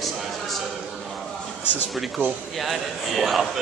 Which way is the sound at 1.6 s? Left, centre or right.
Left.